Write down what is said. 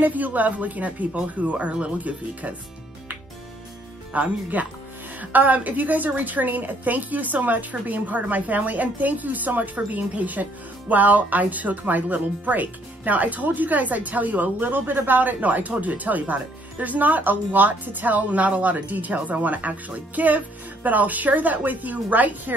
If you love looking at people who are a little goofy, because I'm your gal. If you guys are returning, thank you so much for being part of my family, and thank you so much for being patient while I took my little break. Now, I told you guys I'd tell you a little bit about it. No, I told you to tell you about it. There's not a lot to tell, not a lot of details I want to actually give, but I'll share that with you right here.